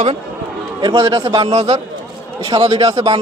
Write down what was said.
পাবেন। এরপর যেটা আছে 52,000, সাদা দুইটা আছে।